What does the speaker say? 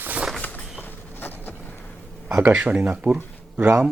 Akashvani Nagpur. Ram.